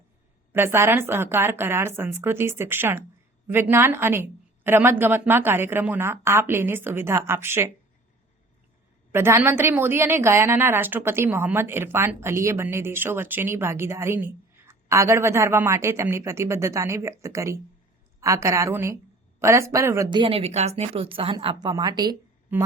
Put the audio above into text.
પ્રસારણ સહકાર કરાર સંસ્કૃતિ, શિક્ષણ, વિજ્ઞાન અને રમતગમતમાં કાર્યક્રમોના આપ લેની સુવિધા આપશે. પ્રધાનમંત્રી મોદી અને ગાયાનાના રાષ્ટ્રપતિ મોહમ્મદ ઇરફાન અલીએ બંને દેશો વચ્ચેની ભાગીદારીને આગળ વધારવા માટે તેમની પ્રતિબદ્ધતાને વ્યક્ત કરી. આ કરારોને પરસ્પર વૃદ્ધિ અને વિકાસને પ્રોત્સાહન આપવા માટે.